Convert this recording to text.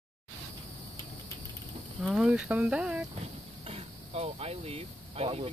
Oh, he's coming back. Oh, I leave.